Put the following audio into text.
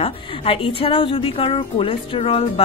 আর এছাড়াও যদি কারোর কোলেস্টেরল বা